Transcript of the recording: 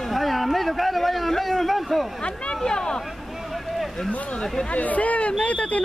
Vayan al medio, claro, vayan al medio del banco. ¡Al medio! Hermano, después. Sí, métete.